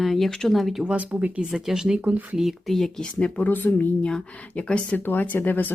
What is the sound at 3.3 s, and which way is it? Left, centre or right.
Speech, left.